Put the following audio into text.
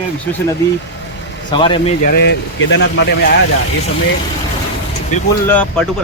વિશ્વેશ્વર નદી સવારે અમે જ્યારે કેદારનાથ માટે અમે આવ્યા હતા, એ સમયે બિલકુલ પટ ઉપર.